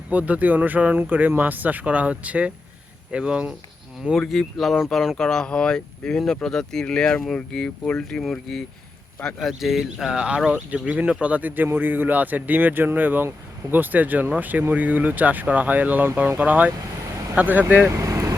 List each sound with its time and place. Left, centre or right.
0.1 s speech: right
4.1 s speech: centre; by 17.8 s right
17.9 s vehicle: right